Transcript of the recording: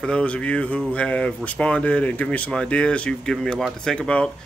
For those of you who have responded and given me some ideas, you've given me a lot to think about.